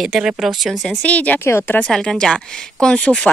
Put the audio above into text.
reproducción sencilla, que otras salgan ya con su